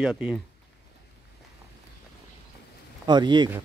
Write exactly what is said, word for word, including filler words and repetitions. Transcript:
जाती है। और ये घर।